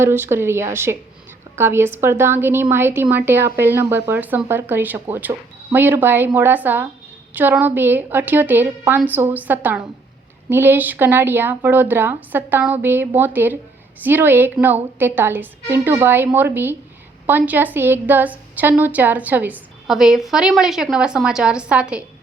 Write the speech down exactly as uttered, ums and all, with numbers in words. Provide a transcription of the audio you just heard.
ભરૂચ કરી રહ્યા છે. કાવ્ય સ્પર્ધા અંગેની માહિતી માટે આપેલ નંબર પર સંપર્ક કરી શકો છો. મયુરભાઈ મોડાસા, ચોરાણું બે અઠ્યોતેર પાંચસો સત્તાણું. નિલેશ કનાડિયા, વડોદરા, સત્તાણું બે બોતેર ઝીરો એક નવ તેતાલીસ. પિન્ટુભાઈ મોરબી, પંચ્યાસી એક દસ છન્નું ચાર છવ્વીસ. હવે ફરી મળીશું એક નવા સમાચાર સાથે.